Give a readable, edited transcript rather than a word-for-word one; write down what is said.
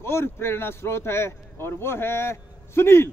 और प्रेरणा स्रोत है और वो है सुनील।